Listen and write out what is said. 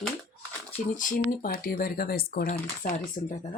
చిన్ని చిన్ని పార్టీ వేర్గా వేసుకోవడానికి సారీస్ ఉంటాయి కదా.